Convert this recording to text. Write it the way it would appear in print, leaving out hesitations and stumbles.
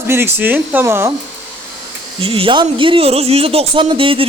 Biriksin. Tamam. Yan giriyoruz. %90'ını değdiriyoruz.